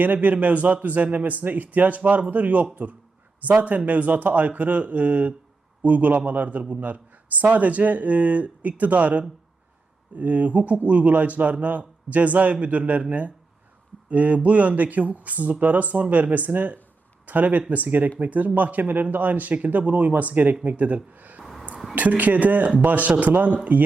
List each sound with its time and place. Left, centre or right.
0.0 s a man's voice: right
21.4 s a sound: centre
21.9 s a man's voice: right